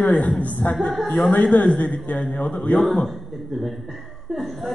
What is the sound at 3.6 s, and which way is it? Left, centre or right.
A man's voice, centre.